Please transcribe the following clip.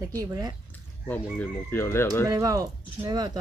แต่กี้บ่ได้ ว่าหมองเงินหมองเที่ยวแล้วเลย บ่ได้เว้าบ่ได้เว้าตอน